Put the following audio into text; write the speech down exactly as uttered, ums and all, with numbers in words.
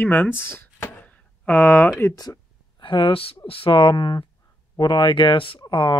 Siemens. Uh, it has some what I guess are.